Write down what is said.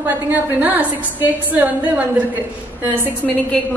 பாத்தீங்க அப்படின்னா 6 கேக்ஸ் வந்து வந்திருக்கு. 6 mini cake.